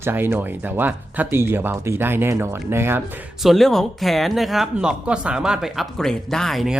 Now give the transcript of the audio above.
ใจหน่อย แต่ว่าถ้าตีเหยื่อเบาตีได้แน่นอนนะครับ ส่วนเรื่องของแขนนะครับ knob ก็สามารถไปอัปเกรดได้นะครั